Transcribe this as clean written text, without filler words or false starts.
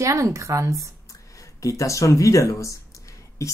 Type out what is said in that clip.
Sternenkranz. Geht das schon wieder los? Ich